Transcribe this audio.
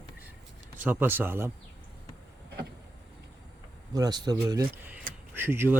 Sapasağlam. Burası da böyle. Şu cıva.